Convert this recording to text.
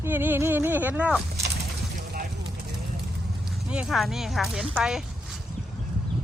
นี่นี่นี่นี่เห็นแล้ว นี่ค่ะนี่ค่ะ เห็นไป